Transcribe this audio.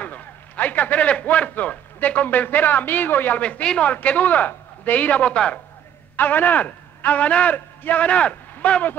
Hay que hacer el esfuerzo de convencer al amigo y al vecino, al que duda, de ir a votar. A ganar, a ganar y a ganar. ¡Vamos!